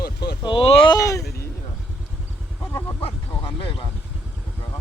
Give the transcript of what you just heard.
โอ้ย ได้ดี ปัดปัดปัดปัดเข้าหันเลยบาด